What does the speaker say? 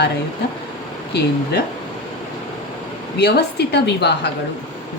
ಕೇಂದ್ರ. ವ್ಯವಸ್ಥಿತ ವಿವಾಹಗಳು.